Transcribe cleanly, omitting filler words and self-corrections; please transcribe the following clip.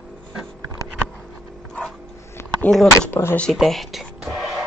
Irrotusprosessi tehty.